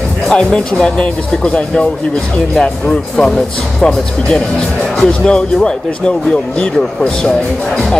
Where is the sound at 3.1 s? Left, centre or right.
Centre.